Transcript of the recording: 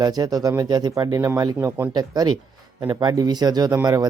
છે. તો તમે ત્યાંથી પાડીના માલિકનો કોન્ટેક્ટ કરી અને પાડી વિશે જો તમારે.